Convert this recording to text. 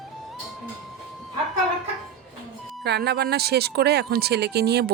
রান্না বান্না শেষ করে এখন ছেলেকে নিয়ে।